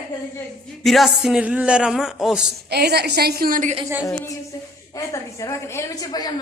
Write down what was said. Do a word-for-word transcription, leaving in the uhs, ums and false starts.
Biraz sinirliler ama olsun. Evet arkadaşlar, sen şunları gö- sen şunu göster. Evet arkadaşlar, bakın elimi çırpacağım.